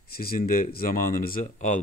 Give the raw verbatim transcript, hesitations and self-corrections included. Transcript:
Sizin de zamanınızı al.